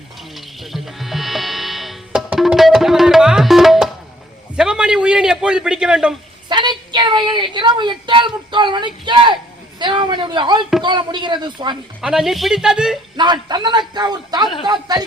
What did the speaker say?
யமதர்மா, சிவமணி உயிரினை எப்பொழுது பிடிக்க வேண்டும்? சனிக்கிழமையில் இரவு 8:45 மணிக்கு சிவமணியுடைய ஆட்கோலம் முடிகிறது சுவாமி. ஆனா நீ பிடித்தது? நான் தன்னனக்கா ஒரு தாத்தா தனி.